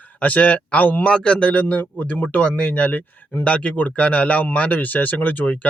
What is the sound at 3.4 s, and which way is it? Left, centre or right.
A man's voice, left.